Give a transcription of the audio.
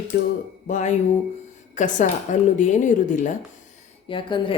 ವಾಯು, ಕಸ ಅನ್ನೋದೇನೂ ಇರುವುದಿಲ್ಲ. ಯಾಕಂದರೆ.